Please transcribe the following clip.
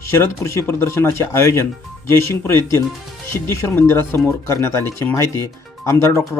शरद कृषी प्रदर्शनाचे आयोजन जयसिंगपूर येथील सिद्धेश्वर मंदिरासमोर करण्यात आल्याची माहिती आमदार डॉक्टर.